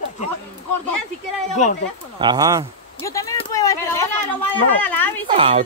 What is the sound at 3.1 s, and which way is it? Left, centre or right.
Speech, centre.